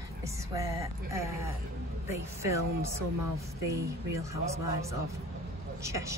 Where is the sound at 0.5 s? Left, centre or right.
Centre.